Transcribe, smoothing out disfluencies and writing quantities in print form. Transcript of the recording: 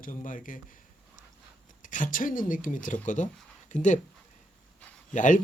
좀 막 이렇게 갇혀 있는 느낌이 들었거든. 근데 얇은.